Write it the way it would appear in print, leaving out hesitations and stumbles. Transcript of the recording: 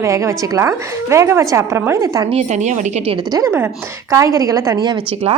வேக வச்சுக்கலாம். வேக வச்ச அப்புறமா இந்த தண்ணியை தனியாக வடிகட்டி எடுத்துகிட்டு நம்ம காய்கறிகளை தனியாக வச்சுக்கலாம்.